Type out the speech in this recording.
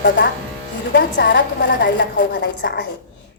बघा, हिरवा चारा तुम्हाला गाईला खाऊ घालायचा आहे.